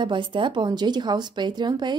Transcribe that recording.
Step by step on JT House Patreon page.